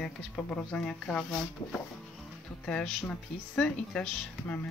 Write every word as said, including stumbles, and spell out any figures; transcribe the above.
Jakieś pobrudzenia kawą. Tu też napisy i też mamy.